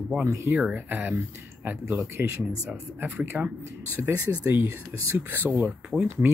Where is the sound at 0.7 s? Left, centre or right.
Right.